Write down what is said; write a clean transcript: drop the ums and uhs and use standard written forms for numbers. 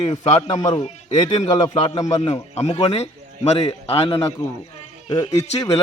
Flat number 18 గల flat నెంబర్ను అమ్ముకొని మరి ఆయన నాకు ఇచ్చి.